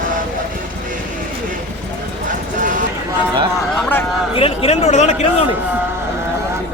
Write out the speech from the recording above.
നമ്മുടെ കിരൺ റോഡ്, ഇതാണ് കിരൺ റോഡ്.